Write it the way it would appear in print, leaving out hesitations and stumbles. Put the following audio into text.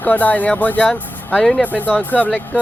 ก็ได้นะครับเพราะฉะนั้นอันนี้เนี่ยเป็นตอนเคลือบเลกเกอ